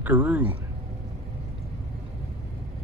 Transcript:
Buckaroo.